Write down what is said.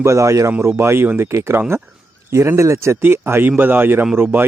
50,000 ரூபாய் வந்து கேட்குறாங்க. 2,50,000 ரூபாய்.